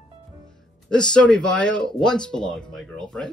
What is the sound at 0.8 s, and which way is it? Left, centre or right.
Speech, centre.